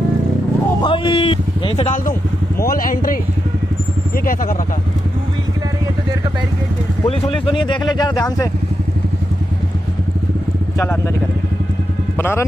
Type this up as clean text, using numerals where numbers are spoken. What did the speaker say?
ओ भाई यहीं से डाल दूं मॉल एंट्री। ये कैसा कर रखा है? टू व्हील के लिए ये तो देर का बैरिकेड दे। पुलिस वुलिस तो नहीं है, देख ले जरा ध्यान से। चल अंदर ही करेंगे। बना रहा।